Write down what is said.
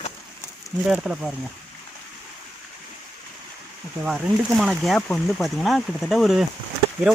இந்த இடத்துல பாருங்கள். ஓகேவா? ரெண்டுக்குமான கேப் வந்து பார்த்திங்கன்னா கிட்டத்தட்ட ஒரு